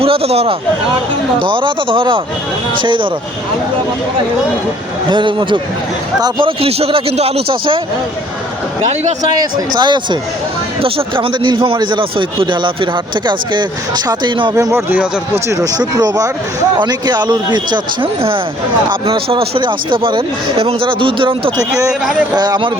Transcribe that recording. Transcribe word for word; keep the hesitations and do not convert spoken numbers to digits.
পুরো তো ধরা ধরা তো ধরা সেই ধরা হ্যাঁ, তারপরে কৃষকরা কিন্তু আলু চাষে গাড়ি বা চাই আছে। চাই আছে। দর্শক, আমাদের নীলফামারী জেলা সৈয়দপুর ঢেলাপির হাট থেকে আজকে সাতই নভেম্বর দুই হাজার পঁচিশ শুক্রবার অনেকে আলুর বীজ চাচ্ছেন। হ্যাঁ, আপনারা সরাসরি আসতে পারেন এবং যারা দূর দূরান্ত থেকে আহ, আমার।